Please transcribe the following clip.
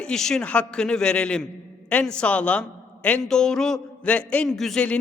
İşin hakkını verelim. En sağlam, en doğru ve en güzelini.